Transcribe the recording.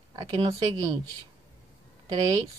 Aqui no seguinte, 3.